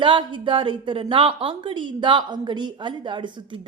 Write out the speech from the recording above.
ಇದ್ದ ರೈತರನ್ನ ಅಂಗಡಿಯಿಂದ ಅಂಗಡಿ ಅಲೆದಾಡಿಸುತ್ತಿದ್ದ.